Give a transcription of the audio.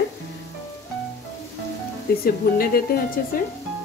तो इसे भूनने देते हैं अच्छे से।